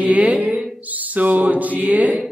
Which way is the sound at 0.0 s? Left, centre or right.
Right.